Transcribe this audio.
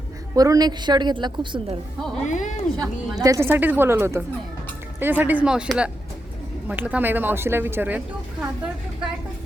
वरून एक शर्ट घेतला, खूप सुंदर. त्याच्यासाठीच बोलवलं होतं, त्याच्यासाठीच मावशीला म्हटलं थांब एकदा मावशीला विचारूया.